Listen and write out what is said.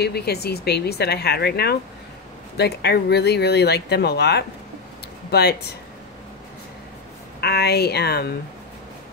Because these babies that I had right now, like, I really, really like them a lot, but I